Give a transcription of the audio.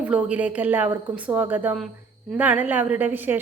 വ്ലോഗിലേക്ക് എല്ലാവർക്കും സ്വാഗതം. എന്താണ് എല്ലാവരുടെ വിശേഷം?